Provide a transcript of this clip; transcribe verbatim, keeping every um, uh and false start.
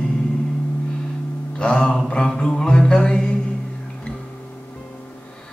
Dál pravdu hledají.